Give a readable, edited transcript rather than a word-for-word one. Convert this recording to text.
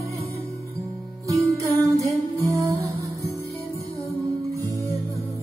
Nhưng càng thêm nhớ thêm thương nhiều.